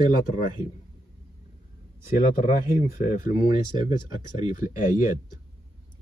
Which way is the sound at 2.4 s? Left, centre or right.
Left.